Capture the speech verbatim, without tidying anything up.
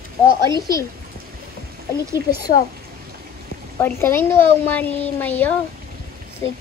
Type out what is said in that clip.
Ó, olha aqui. Olha aqui, pessoal. Olha, tá vendo uma ali maior? Isso.